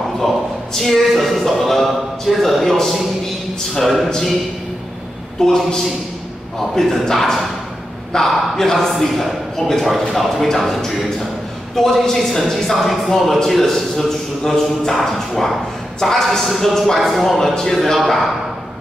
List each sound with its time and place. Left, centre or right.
0.7 s a man's voice: centre
5.4 s a man's voice: centre